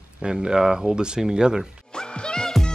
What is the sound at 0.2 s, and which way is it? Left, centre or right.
Speech, centre.